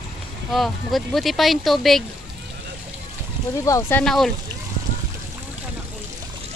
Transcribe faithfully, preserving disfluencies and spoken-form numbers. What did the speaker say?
Oh, buti pa yung tubig. Buti ba? Sana all.